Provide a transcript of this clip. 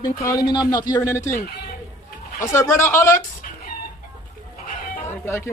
Been calling him, I'm not hearing anything. I said, Brother Alex. Like him.